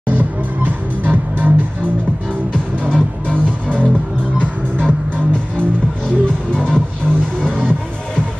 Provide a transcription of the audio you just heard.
(no speech)